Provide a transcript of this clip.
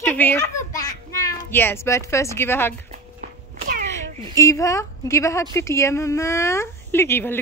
Can we have a bat now? Yes, but first give a hug. Eva, give a hug to Tia Mama. Look, Eva, look.